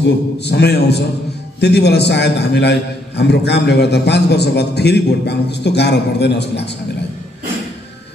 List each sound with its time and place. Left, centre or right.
0.0 s a man's voice: left